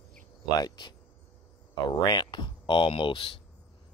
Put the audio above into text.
Like a ramp almost.